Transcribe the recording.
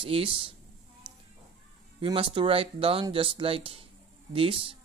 Is we must to write down just like this.